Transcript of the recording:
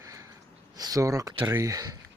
43.